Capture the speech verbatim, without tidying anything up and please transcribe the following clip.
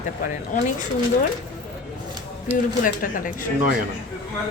পারেন, অনেক সুন্দর, বিউটিফুল একটা কালেকশন। নয় আনা।